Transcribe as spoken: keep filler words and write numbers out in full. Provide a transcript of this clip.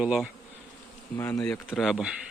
В мене як треба.